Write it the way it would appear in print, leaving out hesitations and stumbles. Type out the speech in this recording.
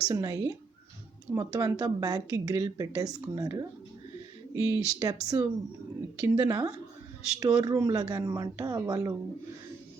ఉన్నాయి. మొత్తం అంతా బ్యాక్కి గ్రిల్ పెట్టేసుకున్నారు. ఈ స్టెప్స్ కిందన స్టోర్ రూమ్ లాగా అనమాట వాళ్ళు.